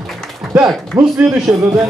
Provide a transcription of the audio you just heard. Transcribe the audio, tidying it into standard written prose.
Так, ну следующее задание.